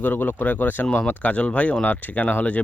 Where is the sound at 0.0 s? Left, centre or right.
Left.